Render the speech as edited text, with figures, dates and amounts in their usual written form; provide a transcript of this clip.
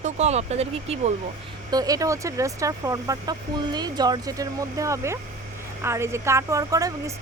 কম আপনাদেরকে কি বলবো। তো এটা হচ্ছে ড্রেসটার ফ্রন্ট পার্টটা ফুললি জর্জেটের মধ্যে হবে। আর এই যে কাট ওয়ার্ক করা এবং।